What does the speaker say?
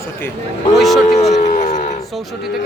65 বলে, 64 থেকে।